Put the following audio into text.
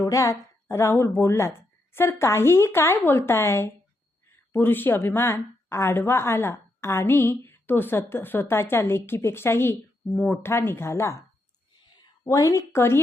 तेवढ्यात राहुल बोललाच, सर, काहीही काय बोलताय? पुरुषी अभिमान आडवा आला आणि तो स्वतःच्या लेकीपेक्षाही मोठा निघाला. वहिनी.